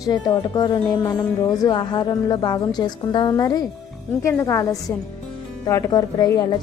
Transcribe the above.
తోటకూరని మనం రోజు ఆహారంలో భాగం చేసుకుందామా మరి? ఇంకెందుకు ఆలస్యం, తోటకూర ఫ్రై ఎలా